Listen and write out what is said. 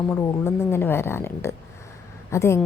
നമ്മുടെ ഉള്ളിൽ നിന്ന് ഇങ്ങനെ വരാനുണ്ട്. അത്.